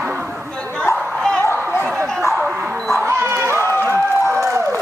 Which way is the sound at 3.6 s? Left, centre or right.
Left.